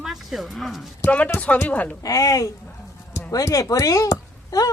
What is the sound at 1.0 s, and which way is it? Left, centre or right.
Speech, centre.